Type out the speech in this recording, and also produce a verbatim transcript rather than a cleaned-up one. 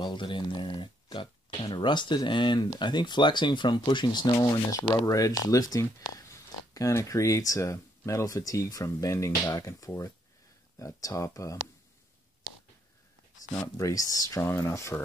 Welded in there, got kind of rusted, and I think flexing from pushing snow and this rubber edge lifting kind of creates a metal fatigue from bending back and forth. That top, uh, it's not braced strong enough for